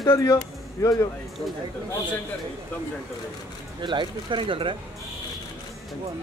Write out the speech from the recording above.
यो यो यो। एकदम सेंटर। ये लाइट किसका नहीं चल रहा है?